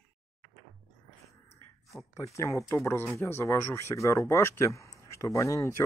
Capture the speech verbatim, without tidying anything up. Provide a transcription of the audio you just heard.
Вот таким вот образом я завожу всегда рубашки, чтобы они не